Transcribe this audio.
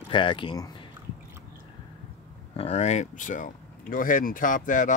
Packing. All right, so go ahead and top that